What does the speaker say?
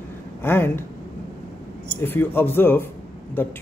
And if you observe, the